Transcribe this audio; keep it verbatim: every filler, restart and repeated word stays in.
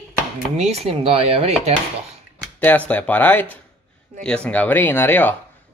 Mislim, da je v redu testo. Testo je pa rajt. Jaz sem ga v redu naredil.